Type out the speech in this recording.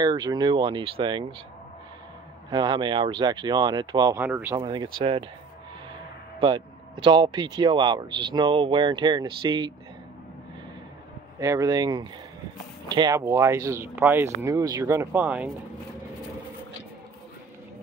Tires are new on these things. I don't know how many hours is actually on it, 1,200 or something I think it said. But it's all PTO hours. There's no wear and tear in the seat. Everything cab-wise is probably as new as you're going to find.